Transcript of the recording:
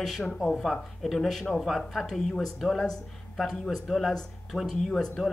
Of a donation of $30 US, $30 US, $20 US.